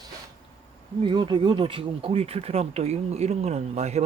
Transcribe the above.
요도 지금 구리 추출하면 또 이런 거는 많이 해봐.